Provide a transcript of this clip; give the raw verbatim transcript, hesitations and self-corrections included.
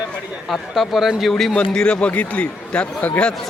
आत्तापर्यंत जेवढी मंदिरं बघितली त्यात सगळ्यात.